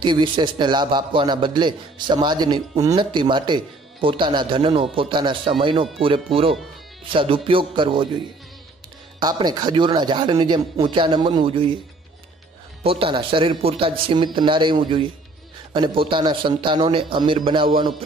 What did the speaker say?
વિશેષને લાભ આપવાના બદલે સમાજની ઉન્નતિ માટે પોતાના ધનનો, પોતાના સમયનો પૂરેપૂરો સદુપયોગ કરવો જોઈએ. આપણે ખજૂરના ઝાડની જેમ ઊંચા ન બનવું જોઈએ. પોતાના શરીર પૂરતા જ સીમિત ના રહેવું જોઈએ અને પોતાના સંતાનોને અમીર બનાવવાનો.